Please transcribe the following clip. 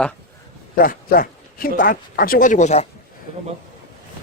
자, 자, 힘 딱, 딱 줘가지고, 자. 잠깐만.